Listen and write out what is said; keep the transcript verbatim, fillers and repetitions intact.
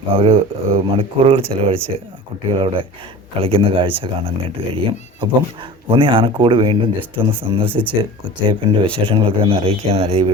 അവർ മണിക്കൂറുകൾ ചിലവഴിച്ച് കുട്ടികളവിടെ കളിക്കുന്ന കാഴ്ച കാണാനായിട്ട് കഴിയും. അപ്പം കോന്നി ആനക്കൂട് വീണ്ടും ജസ്റ്റ് ഒന്ന് സന്ദർശിച്ച് കൊച്ചയ്യപ്പന്റെ വിശേഷങ്ങളൊക്കെ ഒന്ന് അറിയിക്കാൻ.